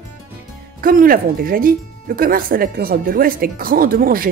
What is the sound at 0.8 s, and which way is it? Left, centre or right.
A woman's voice, right.